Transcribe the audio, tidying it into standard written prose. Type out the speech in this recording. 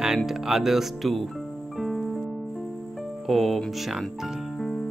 And others too. Om Shanti.